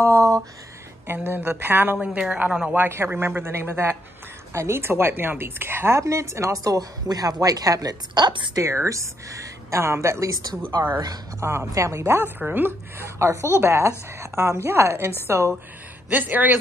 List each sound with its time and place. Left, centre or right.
0.0 s a sound: right
1.0 s a woman's voice: right
2.0 s a woman's voice: centre
2.8 s a woman's voice: right
8.5 s speech: right
10.8 s a woman's voice: right
11.3 s speech: right
12.4 s speech: right
16.1 s a woman's voice: right